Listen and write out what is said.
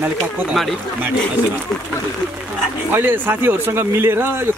माडी। अहिले साथीहरूसँग मिलेर यो।